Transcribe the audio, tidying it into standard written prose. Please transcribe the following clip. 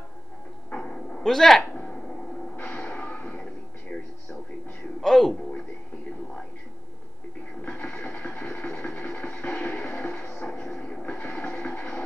What was that? The enemy tears itself in two to Oh. avoid the hated light. It becomes weaker, but such is the ability.